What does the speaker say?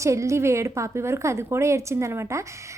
చెల్లి వేడి పాపి వరకు అది కూడా ఏడ్చిందనమాట.